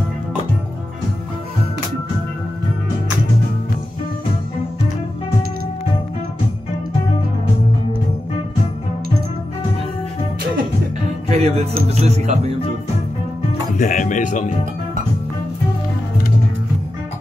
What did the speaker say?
Ik weet niet of dit zijn beslissing gaat beïnvloeden. Nee, meestal niet.